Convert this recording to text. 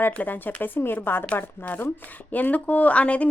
అని చెప్పేసి మీరు బాధపడుతున్నారు. ఎందుకు అనేది.